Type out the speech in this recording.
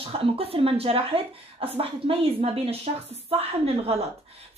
من كثر ما انجرحت أصبحت تميز ما بين الشخص الصح من الغلط.